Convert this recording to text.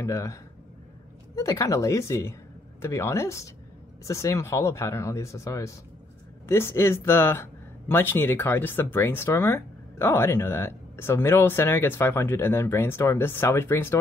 They're kind of lazy, to be honest. It's the same holo pattern on these SRs. This is the much needed card. This is the Brainstormer. Oh, I didn't know that. So middle center gets 500, and then Brainstorm. This is Salvage Brainstorm.